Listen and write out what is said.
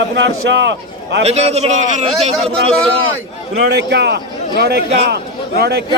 1500, 15 টাকা, 15 টাকা, 15 টাকা।